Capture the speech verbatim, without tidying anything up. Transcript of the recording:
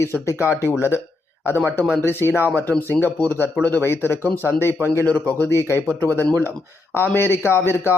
சுட்டிக்காட்டியுள்ளது. அது மட்டுமன்றி, சீனா மற்றும் சிங்கப்பூர் தற்பொழுது வைத்திருக்கும் சந்தை பங்கில் ஒரு பகுதியை கைப்பற்றுவதன் மூலம் அமெரிக்காவிற்கு.